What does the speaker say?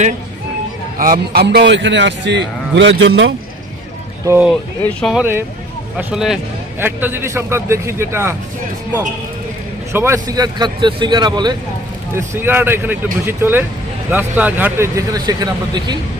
আমরাও এখানে আসছি ঘোরার জন্য। তো এই শহরে আসলে একটা জিনিস আমরা দেখি, যেটা স্মোক, সবাই সিগারেট খাচ্ছে, সিগারা বলে। এই সিগারেট এখানে একটু বেশি চলে, রাস্তাঘাটে যেখানে সেখানে আমরা দেখি।